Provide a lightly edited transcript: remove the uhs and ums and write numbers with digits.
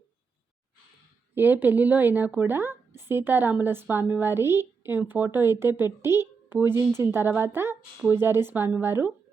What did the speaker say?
ఏ పెళ్ళిలో అయినా కూడా సీతారాముల స్వామివారి ఫోటో అయితే పెట్టి పూజించిన తర్వాత పూజారి స్వామివారు.